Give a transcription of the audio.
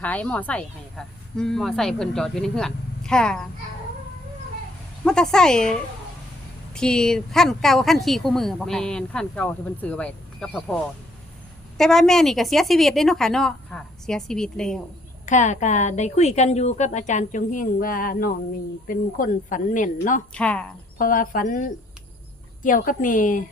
ขายมอไซค์ให้ค่ะ มอไซค์เพิ่นจอดอยู่ในเฮือน ค่ะ มอเตอร์ไซค์ที่คันเก่าคันขี่คู่มือบ่ค่ะ แม่นคันเก่าที่เพิ่นซื้อไว้กับพ่อ แต่ว่าแม่นี่ก็เสียชีวิตได้เนาะค่ะเนาะ ค่ะ เสียชีวิตแล้ว ค่ะก็ได้คุยกันอยู่กับอาจารย์จงเฮงว่าน้องนี่เป็นคนฝันแม่นเนาะ ค่ะ เพราะว่าฝันเกี่ยวกับแม่